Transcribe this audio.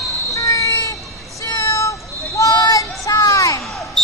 3, 2, 1, time.